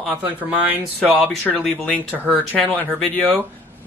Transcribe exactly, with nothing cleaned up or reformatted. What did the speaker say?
I'm feeling for mine, so I'll be sure to leave a link to her channel and her video.